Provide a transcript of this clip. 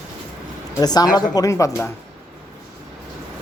এটা চামড়া তো কঠিন পাতলা।